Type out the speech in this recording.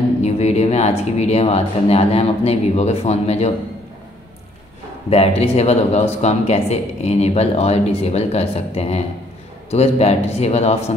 New video में। आज की वीडियो में बात करने वाले हैं हम अपने वीवो के फ़ोन में जो बैटरी सेवर होगा उसको हम कैसे इनेबल और डिसेबल कर सकते हैं। तो इस battery saver option.